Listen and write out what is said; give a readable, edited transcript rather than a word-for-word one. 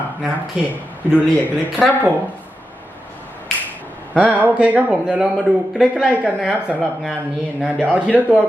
นะครับโอเคไปดูรายละเอียดกันเลยครับผม โอเคครับผมเดี๋ยวเรามาดูใกล้ๆกันนะครับสำหรับงานนี้นะเดี๋ยวเอาทีละตัว